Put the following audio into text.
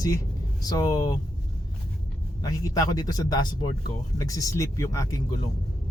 See? So, nakikita ko dito sa dashboard ko, nagsislip yung aking gulong.